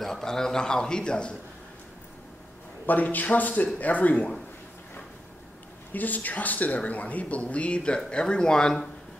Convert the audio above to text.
Up. I don't know how he does it. But he trusted everyone. He just trusted everyone. He believed that everyone